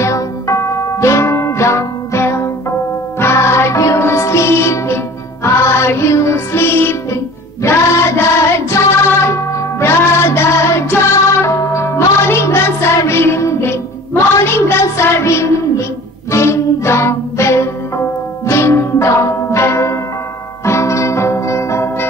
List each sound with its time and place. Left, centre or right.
0.0 s music: left